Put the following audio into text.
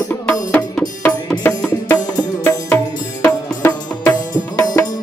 ज्योति, प्रेम ज्योति जगाओ।